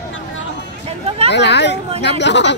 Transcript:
Đừng có góp. Lại 5 lon.